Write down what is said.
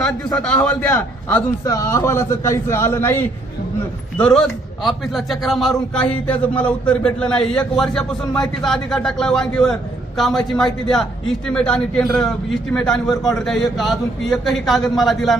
7 दिवसात अहवाल द्या. अजून अहवालाचं काहीच आलं नाही. दररोज ऑफिसला चक्रा मारून काही त्याचं मला उत्तर भेटलं नाही. एक वर्षापासून माहितीचा अधिकार टाकला वांगीवर, कामाची माहिती द्या, इस्टिमेट आणि टेंडर, इस्टिमेट आणि वर्क ऑर्डर द्या. एक अजून एकही कागद मला दिला.